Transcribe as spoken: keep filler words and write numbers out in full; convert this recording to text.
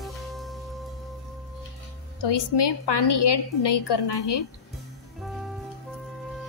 तो इसमें पानी ऐड नहीं करना है।